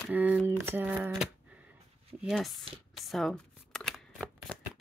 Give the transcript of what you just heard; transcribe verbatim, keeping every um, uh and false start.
And uh, yes, so.